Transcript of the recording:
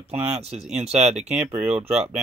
Appliances inside the camper, it'll drop down.